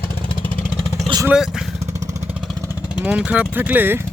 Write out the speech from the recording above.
আসলে মন খারাপ থাকলে।